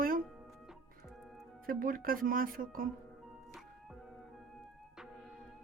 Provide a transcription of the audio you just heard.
Цибулька з маселком.